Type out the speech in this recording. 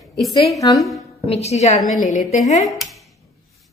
इसे हम mixie jar में ले लेते हैं।